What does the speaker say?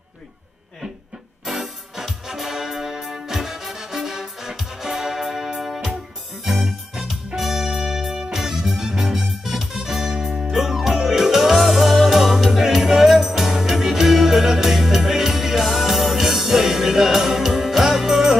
Three, and. Don't pour your love out on me, baby. If you do, then I think that maybe I'll just lay me down. Cry for a